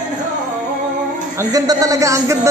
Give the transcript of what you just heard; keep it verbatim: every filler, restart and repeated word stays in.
Ang ganda talaga, ang ganda.